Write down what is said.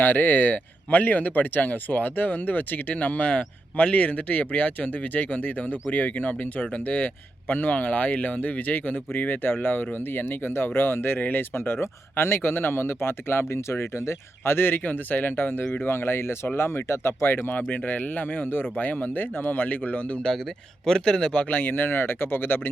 யார் மல்லி வந்து படித்தாங்க. ஸோ அதை வந்து வச்சுக்கிட்டு நம்ம மல்லி இருந்துட்டு எப்படியாச்சும் வந்து விஜய்க்கு வந்து இதை வந்து புரிய வைக்கணும் அப்படின்னு சொல்லிட்டு வந்து பண்ணுவாங்களா, இல்லை வந்து விஜய்க்கு வந்து புரியவே தேவையில்ல, அவர் வந்து என்றைக்கு வந்து அவராக வந்து ரியலைஸ் பண்ணுறாரோ அன்னைக்கு வந்து நம்ம வந்து பார்த்துக்கலாம் அப்படின்னு சொல்லிட்டு வந்து அது வரைக்கும் வந்து சைலண்ட்டாக வந்து விடுவாங்களா, இல்லை சொல்லாமல் விட்டால் தப்பாயிடுமா அப்படின்ற எல்லாமே வந்து ஒரு பயம் வந்து நம்ம மல்லிக்குள்ளே வந்து உண்டாகுது. பொறுத்திருந்து பார்க்கலாம் என்னென்ன நடக்க போகுது அப்படின்னு.